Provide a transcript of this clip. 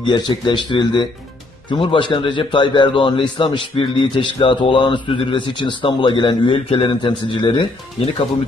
Gerçekleştirildi. Cumhurbaşkanı Recep Tayyip Erdoğan ve İslam İşbirliği Teşkilatı Olağanüstü Zirvesi için İstanbul'a gelen üye ülkelerin temsilcileri Yenikapı.